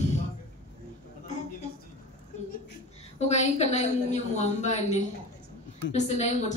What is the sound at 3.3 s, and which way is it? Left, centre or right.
A woman's voice, left.